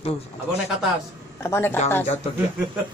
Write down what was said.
Abang naik ke atas. Abang naik ke atas. Jangan jatuh dia.